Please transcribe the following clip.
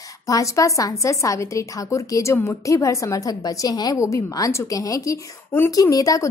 भाजपा सांसद सावित्री ठाकुर के जो मुट्ठी भर समर्थक बचे हैं वो भी मान चुके हैं कि उनकी नेता को।